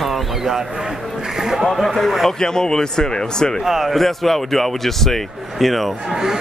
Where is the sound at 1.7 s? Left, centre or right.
Centre.